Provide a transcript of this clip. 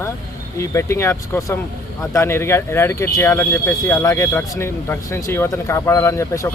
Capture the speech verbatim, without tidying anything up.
ఈ betting apps కోసం ఆ, దాన్ని ఎరిగా ఎరాడికేట్ చేయాలని చెప్పేసి, అలాగే డ్రగ్స్ని డ్రగ్స్ నుంచి యువతని కాపాడాలని చెప్పేసి ఒక.